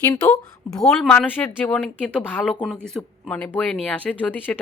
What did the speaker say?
কিন্তু ভুল মানুষের জীবনে কিন্তু ভালো কোনো কিছু মানে বয়ে নিয়ে আসে, যদি সেটা।